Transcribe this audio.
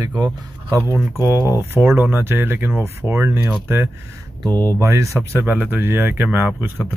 को, तब उनको फोल्ड होना चाहिए, लेकिन वो फोल्ड नहीं होते। तो भाई सबसे पहले तो ये है कि मैं आपको इसका।